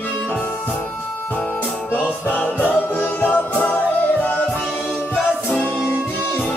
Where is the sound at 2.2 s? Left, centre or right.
Left.